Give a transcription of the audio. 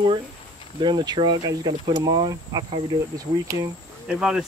For it. They're in the truck. I just got to put them on. I'll probably do it this weekend. If I'd have